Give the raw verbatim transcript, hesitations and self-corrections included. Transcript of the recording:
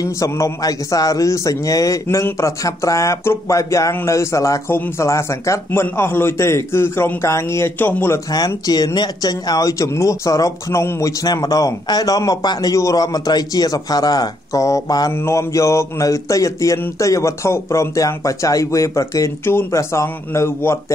សំណុំឯកសារឬសញ្ញេនិងប្រថាប់ត្រាគ្រប់បែបយ៉ាងនៅសាលាឃុំសាលាសង្កាត់មិនអស់លុយទេ គឺក្រុមការងារចុះមូលដ្ឋានជាអ្នកចេញឲ្យជំនួសសរុបក្នុងមួយឆ្នាំម្ដង។ ឯកឧត្តមឧបនាយករដ្ឋមន្ត្រីជាសុផារ៉ាក៏បាននាំយកនៅទេយ្យទានទេយ្យវត្ថុព្រមទាំងបច្ច័យវេប្រគេនជូនព្រះសង្ឃនៅវត្ត។